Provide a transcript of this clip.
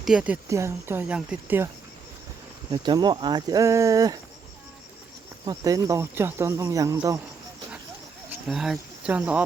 Tiag tiag tiag, cog yas tiag tiag. Lawv cov muaj av ces muaj teb ntau cog tau ntoo yas ntau. Lawv hais cog ntau